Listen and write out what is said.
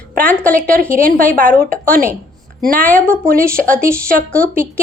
પ્રાંત કલેક્ટર હિરેનભાઈ બારોટ અને નાયબ પોલીસ અધિક્ષક પીકે.